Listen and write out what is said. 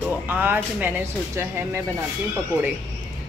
तो आज मैंने सोचा है मैं बनाती हूँ पकोड़े।